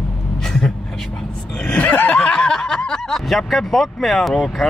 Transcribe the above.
Spaß. Ich hab keinen Bock mehr. Bro, keine